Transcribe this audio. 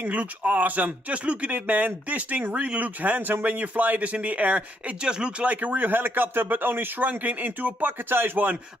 Looks awesome. Just look at it, man. This thing really looks handsome when you fly this in the air. It just looks like a real helicopter, but only shrunken into a pocket-sized one.